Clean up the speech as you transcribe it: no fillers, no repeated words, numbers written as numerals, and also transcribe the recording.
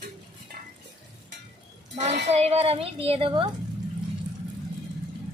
মাংস এবার আমি দিয়ে দেবো।